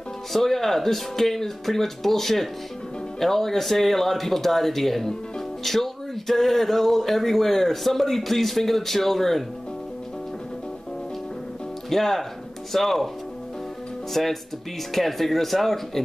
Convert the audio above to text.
So yeah, this game is pretty much bullshit. And all I gotta say, a lot of people died at the end. Children dead all everywhere. Somebody please think of the children. Yeah, so, since the beast can't figure this out, and